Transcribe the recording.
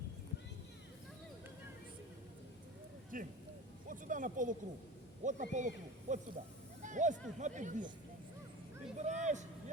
Тім, от сюди на полукруг. От на полукруг. От сюди. Ось тут, на підбір. Підбираєш.